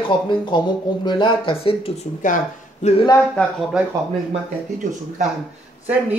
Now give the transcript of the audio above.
ขอบหนึ่งของวงกลมโดยลากจากเส้นจุดศูนย์กลางหรือลากจากขอบใดขอบหนึ่งมาแตะที่จุดศูนย์กลางเส้นนี้